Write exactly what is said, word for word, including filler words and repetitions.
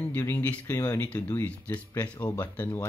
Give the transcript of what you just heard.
During this screen, what you need to do is just press O button once.